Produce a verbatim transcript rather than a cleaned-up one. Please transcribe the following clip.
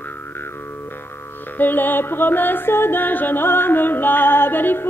Les promesses d'un jeune homme, la belle.